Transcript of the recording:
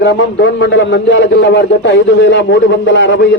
గ్రామం, డోన్ మండలం, నంద్యాల జిల్లా వారి జత 5368.